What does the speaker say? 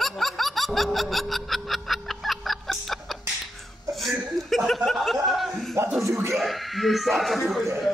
That's what you get. That's what you get.